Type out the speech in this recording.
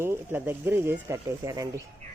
ఇట్లా దగ్గర చేసి కట్టేశానండి.